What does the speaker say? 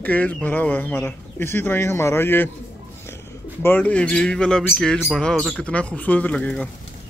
Cage भरा हुआ है हमारा। इसी तरह ही हमारा ये बर्ड एवियरी वाला भी केज भरा हो तो कितना खूबसूरत लगेगा।